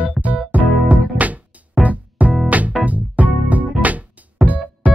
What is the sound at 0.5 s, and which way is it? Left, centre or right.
Music, right.